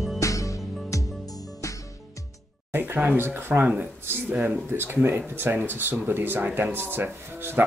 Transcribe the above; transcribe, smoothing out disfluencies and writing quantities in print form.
Hate crime is a crime that's committed pertaining to somebody's identity. So that